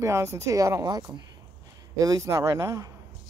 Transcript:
Be honest and tell you, I don't like them. At least not right now.